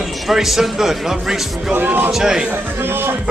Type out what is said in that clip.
Very sunburned, and I'm Reese from Goldie Lookin Chain.